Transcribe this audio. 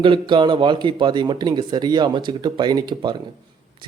உங்களுக்கான வாழ்க்கை பாதையை மட்டும் நீங்கள் சரியாக அமைச்சுக்கிட்டு பயணிக்க பாருங்கள்.